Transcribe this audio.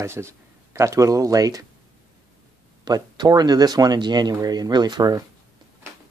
Got to it a little late, but tore into this one in January, and really for